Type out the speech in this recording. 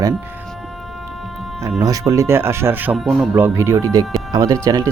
আর নুহাশপল্লীতে আসার সম্পূর্ণ ব্লগ ভিডিওটি দেখতে আমাদের চ্যানেলটি